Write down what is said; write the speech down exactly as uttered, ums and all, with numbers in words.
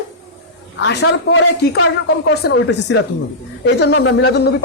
আসার পরে কি রকম করছেন ওইটা হচ্ছে সিরাতুন নবী। এই জন্য আমরা মিলাদুন নবী।